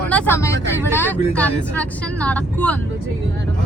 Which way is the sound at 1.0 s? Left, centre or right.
Centre.